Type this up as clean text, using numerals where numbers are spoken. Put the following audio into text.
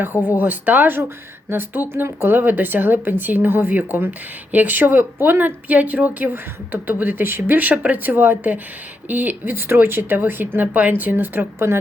Страхового стажу наступним, коли ви досягли пенсійного віку. Якщо ви понад 5 років, тобто будете ще більше працювати і відстрочите вихід на пенсію на строк понад